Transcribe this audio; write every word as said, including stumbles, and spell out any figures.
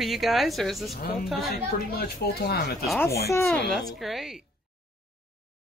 For you guys, or is this full Um, this is time? pretty much full time at this point. Awesome. That's So. great.